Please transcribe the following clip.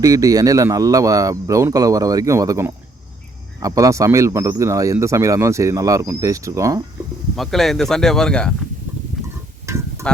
கொட்டிக்கிட்டு எண்ணெயில் நல்லா brown colour வர வரைக்கும் வதக்கணும். அப்போ தான் சமையல் பண்ணுறதுக்கு நல்லா, எந்த சமையலாக இருந்தாலும் சரி நல்லாயிருக்கும், டேஸ்ட் இருக்கும். மக்களே, இந்த சண்டே பாருங்கள்.